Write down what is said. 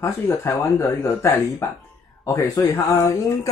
它是一个台湾的一个代理版。OK，所以它应该。